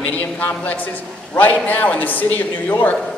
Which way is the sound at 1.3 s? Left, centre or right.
Left.